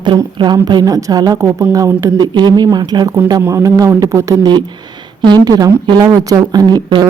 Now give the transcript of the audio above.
రామ్ పైన చాలా కోపంగా ఉంటుంది. ఏమీ మాట్లాడకుండా మౌనంగా ఉండిపోతుంది. ఏంటి రామ్ ఇలా వచ్చావు అని.